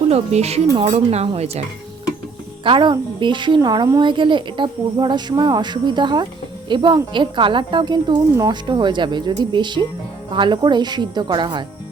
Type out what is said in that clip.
বেশি নরম না হয়ে যায়, কারণ বেশি নরম হয়ে গেলে এটা পুর ভরার সময় অসুবিধা হয় এবং এর কালারটাও কিন্তু নষ্ট হয়ে যাবে যদি বেশি ভালো করে সিদ্ধ করা হয়।